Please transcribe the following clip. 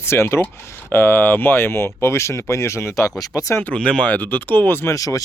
Центру. Маємо повишений, поніжений також по центру, немає додаткового зменшувача.